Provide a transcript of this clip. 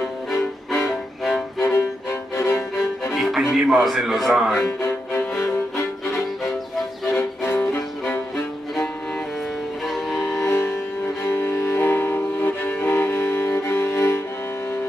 Ich bin niemals in Lausanne.